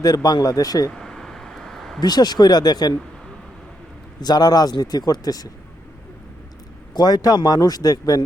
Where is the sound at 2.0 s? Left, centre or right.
Left.